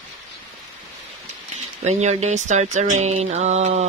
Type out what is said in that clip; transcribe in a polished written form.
When your day starts a rain, oh.